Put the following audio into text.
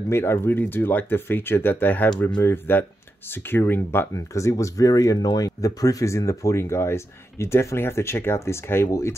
Admit, I really do like the feature that they have removed that securing button because it was very annoying. The proof is in the pudding, guys. You definitely have to check out this cable. It's